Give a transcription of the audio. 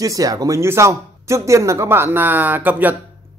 Chia sẻ của mình như sau. Trước tiên là các bạn cập nhật.